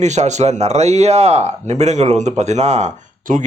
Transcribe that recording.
ஷாட்ஸில் நிறையா நிமிடங்கள் வந்து பார்த்தீங்கன்னா தூக்கி.